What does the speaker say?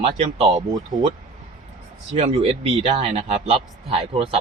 มารถเชื่อมต่อบลูทูธ เชื่อม USB ได้นะครับ รับสายโทรศัพท์